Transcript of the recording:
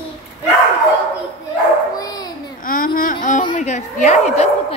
It's Toby's twin. Uh-huh. Oh my gosh. Yeah, he does look like.